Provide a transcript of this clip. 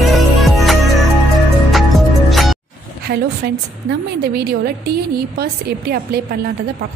Hello friends, நம்ம இந்த வீடியோவில் TN e pass எப்படி அப்ளை பண்ணலான்றதை பார்க்க.